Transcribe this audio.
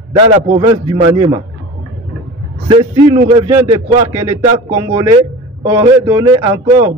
Dans la province du Maniema. Ceci nous revient de croire que l'État congolais aurait donné encore.